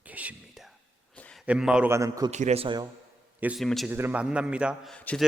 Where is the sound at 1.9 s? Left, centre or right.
Right.